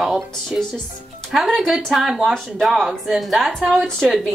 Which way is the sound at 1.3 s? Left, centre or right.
Centre.